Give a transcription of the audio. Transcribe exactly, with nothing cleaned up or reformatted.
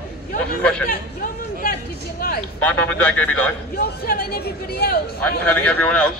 What's the Your mum and question? Dad, your mum and dad give you life. My mum and dad gave me life. You're telling everybody else. I'm telling everyone else.